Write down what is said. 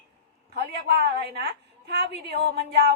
เขาเรียกว่าอะไรนะ ถ้าวิดีโอมันยาว